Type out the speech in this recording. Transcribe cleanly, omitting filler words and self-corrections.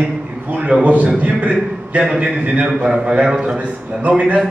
En julio, agosto, septiembre, ya no tienes dinero para pagar otra vez la nómina.